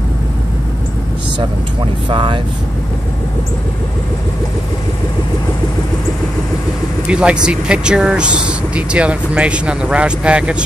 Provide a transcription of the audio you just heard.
725. If you'd like to see pictures, detailed information on the Roush package,